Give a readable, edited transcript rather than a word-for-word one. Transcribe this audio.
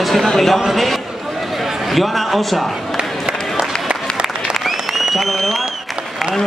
Nesketako irabazle, Joana Osa. Txalo bero bat.